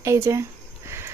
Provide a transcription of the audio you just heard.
এই যে।